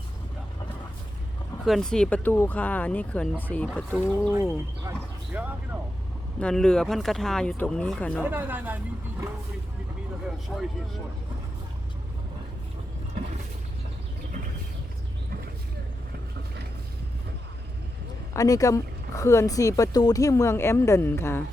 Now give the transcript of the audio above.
เขื่อนสี่ประตูค่ะ นี่เขื่อนสี่ประตู นั่นเรือพันกระทาอยู่ตรงนี้ค่ะเนาะ อันนี้ก็เขื่อนสี่ประตูที่เมืองแอมเดนค่ะ